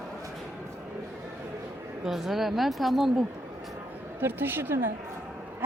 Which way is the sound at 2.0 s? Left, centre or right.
Centre.